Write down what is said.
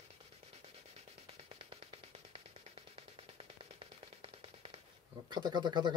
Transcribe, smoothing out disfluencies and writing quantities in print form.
カタカタカタ。